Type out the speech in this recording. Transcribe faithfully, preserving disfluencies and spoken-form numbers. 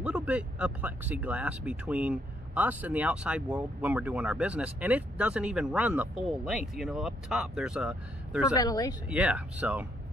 Little bit of plexiglass between us and the outside world when we're doing our business, and it doesn't even run the full length. You know, up top there's a there's For a ventilation. Yeah, so.